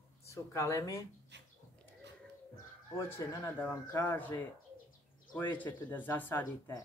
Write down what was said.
Su kalemi. Hoće Nana da vam kaže koje ćete da zasadite.